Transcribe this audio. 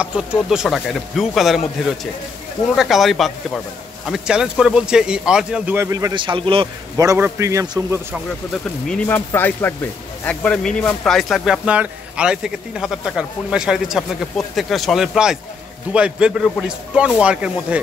মাত্র 1400 টাকা। এটা ব্লু কালারের মধ্যে রয়েছে, কোনোটা কালারই বাদ দিতে পারবেন না। আমি চ্যালেঞ্জ করে বলছি, এই অরিজিনাল দুবাই ভেলভেটের শালগুলো বড় বড় প্রিমিয়াম শোরুমগুলোতে সংগ্রহ করে দেখুন, মিনিমাম প্রাইস লাগবে, একবারে মিনিমাম প্রাইস লাগবে আপনার 2,500 থেকে 3,000 টাকার। পূর্ণিমা শাড়ি দিচ্ছে আপনাকে প্রত্যেকটা শালের প্রাইস দুবাই ভেলভেটের উপর স্টোন ওয়ার্কের মধ্যে।